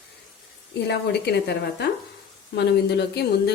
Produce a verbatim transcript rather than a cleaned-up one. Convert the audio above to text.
ఇలా ఉడికిన తర్వాత మనం ఇందులోకి ముందు.